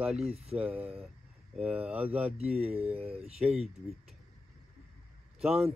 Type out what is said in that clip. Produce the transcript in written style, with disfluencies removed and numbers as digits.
40 آزادی شہید بیت۔ چانت۔